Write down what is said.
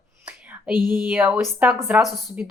І ось так зразу собі.